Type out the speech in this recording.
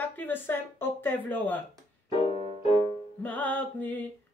Exactly the same octave lower. Magni.